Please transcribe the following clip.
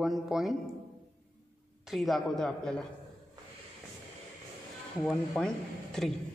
1.3 दाखवतं आपल्याला, 1.3.